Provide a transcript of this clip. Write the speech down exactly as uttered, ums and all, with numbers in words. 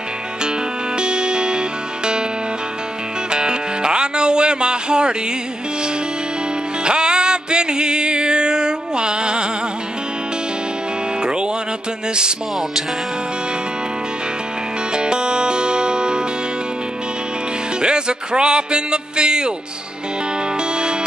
I know where my heart is. I've been here a while, growing up in this small town. There's a crop in the fields.